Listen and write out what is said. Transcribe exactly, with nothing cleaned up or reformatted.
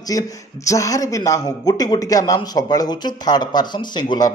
ଯାହାର ବି ନାଁ ହଉ, ଗୋଟି ଗୋଟିକା ନାମ ସବୁବେଳେ ହେଉଛି third person singular.